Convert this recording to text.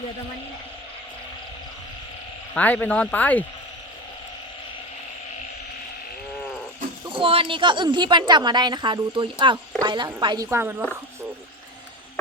เหลือประมาณนี้แหละ ไปไปนอนไป ทุกคนนี่ก็อึ่งที่ปันจับมาได้นะคะ ดูตัวอ้าวไปแล้วไปดีกว่ามันว่า